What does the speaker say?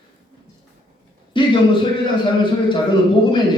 이 경우 설교자가 사용할 성경 자료는 복음의.